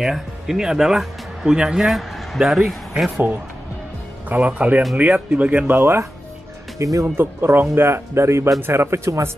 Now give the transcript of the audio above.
Ya, ini adalah punyanya dari Evo. Kalau kalian lihat di bagian bawah, ini untuk rongga dari ban serepnya cuma